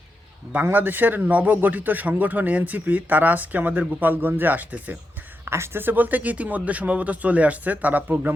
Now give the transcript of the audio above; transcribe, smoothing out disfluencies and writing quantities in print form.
বাংলাদেশের নবগঠিত সংগঠন এনসিপি, তারা আজকে আমাদের গোপালগঞ্জে আসতেছে। আসতেছে বলতে কি, ইতিমধ্যে সম্ভবত চলে আসছে। তারা প্রোগ্রাম।